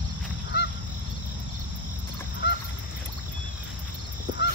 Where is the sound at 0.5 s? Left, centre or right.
Left.